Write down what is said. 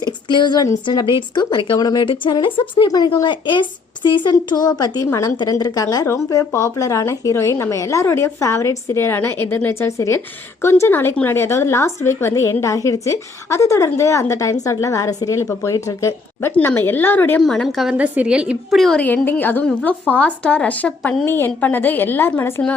Exclusive and instant அப்டேட்ஸ்க்கு மறக்காம நம்ம YouTube சேனலை சப்ஸ்கிரைப் பண்ணிக்கோங்க. எஸ், சீசன் 2வை பற்றி மனம் திறந்திருக்காங்க ரொம்பவே பாப்புலரான ஹீரோயின், நம்ம எல்லாருடைய ஃபேவரட் சீரியலான எதிர்நீச்சல் சீரியல் கொஞ்ச நாளைக்கு முன்னாடி, அதாவது லாஸ்ட் வீக் வந்து எண்ட் ஆகிடுச்சு. அதை தொடர்ந்து அந்த டைம் ஸ்லாட்டில் வேறு சீரியல் இப்போ போயிட்டு இருக்கு. பட் நம்ம எல்லாருடைய மனம் கவர்ந்த சீரியல் இப்படி ஒரு எண்டிங், அதுவும் இவ்வளோ ஃபாஸ்ட்டாக ரஷ் அப் பண்ணி எண்ட் பண்ணது எல்லார் மனசுலுமே.